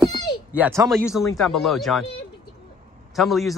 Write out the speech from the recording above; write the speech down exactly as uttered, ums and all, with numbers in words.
Yeah, tell them to use the link down below, John. Tell them to use